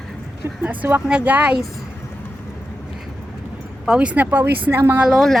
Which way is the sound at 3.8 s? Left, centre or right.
Centre.